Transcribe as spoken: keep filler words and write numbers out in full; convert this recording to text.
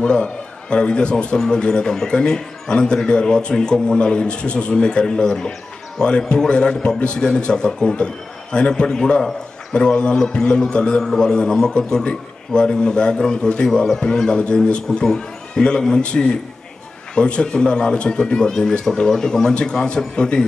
కూడా మన విద్యా సంస్థల్లో జాయిన్ అవుతూ ఉంటారు. కానీ అనంతరెడ్డి గారు కావచ్చు, ఇంకో మూడు నాలుగు ఇన్స్టిట్యూషన్స్ ఉన్నాయి కరీంనగర్లో. వాళ్ళు ఎప్పుడు కూడా ఎలాంటి పబ్లిసిటీ అనేది చాలా తక్కువ ఉంటుంది. అయినప్పటికీ కూడా మరి వాళ్ళ దానిలో పిల్లలు, తల్లిదండ్రులు వాళ్ళ మీద నమ్మకంతో, వారి ఉన్న బ్యాక్గ్రౌండ్ తోటి వాళ్ళ పిల్లల్ని దానిలో జాయిన్ చేసుకుంటూ పిల్లలకు మంచి భవిష్యత్తు ఉండాలన్న ఆలోచనతోటి వారు జాయిన్ చేస్తూ ఉంటారు. కాబట్టి ఒక మంచి కాన్సెప్ట్ తోటి.